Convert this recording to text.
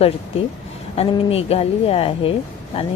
करते आणि मी निघाली आहे. आणि.